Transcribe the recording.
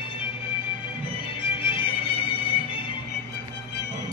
(no speech)